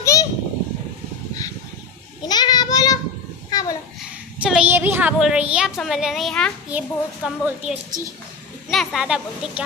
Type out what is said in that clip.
इन्हें हाँ बोलो, हाँ बोलो। चलो ये भी हाँ बोल रही है, आप समझ लेना। यहाँ ये बहुत कम बोलती है बच्ची, इतना ज़्यादा बोलती क्या।